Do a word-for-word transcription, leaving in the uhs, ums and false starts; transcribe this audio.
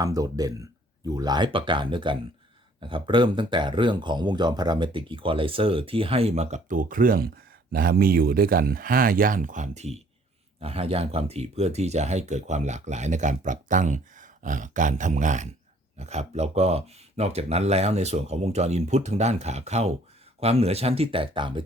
โดดเด่นอยู่หลายประการด้วยกัน นะครับเริ่มตั้งแต่เรื่องของวงจร Parametric Equalizer ที่ให้มากับตัวเครื่องนะฮะมีอยู่ด้วยกัน ห้า ย่านความถี่ นะห้าย่านความถี่เพื่อที่จะให้เกิดความหลากหลายในการปรับตั้ง การทำงานนะครับแล้วก็นอกจากนั้นแล้วในส่วนของวงจร Input ทางด้านขาเข้า ความเหนือชั้นที่แตกต่างไป